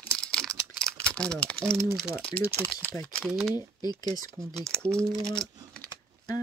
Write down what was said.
Alors, on ouvre le petit paquet et qu'est-ce qu'on découvre? Un